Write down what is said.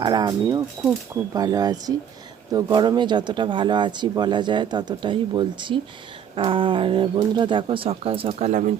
আর আমিও খুব খুব ভালো আছি। তো গরমে যতটা ভালো আছি বলা যায় ততটাই বলছি। আর বন্ধুরা দেখো, সকাল সকাল আমি